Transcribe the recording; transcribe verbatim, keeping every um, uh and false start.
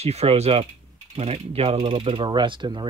She froze up when it got a little bit of a rest in the